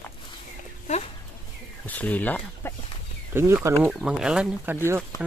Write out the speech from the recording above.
Hah? Geus lila. Capek. Teuing yeuh kan Mang Elan ka dieu.